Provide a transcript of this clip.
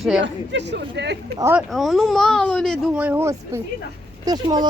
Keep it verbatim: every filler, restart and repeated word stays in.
Ти що, де? А, а, ну мало ли, думаю, господи. Ти ж мало.